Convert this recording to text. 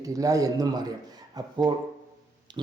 എന്നും അറിയാം. അപ്പോൾ.